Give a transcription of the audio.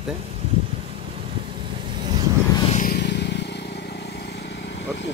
हैं। और।